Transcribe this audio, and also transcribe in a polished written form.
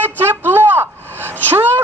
Тепло. Чуждо.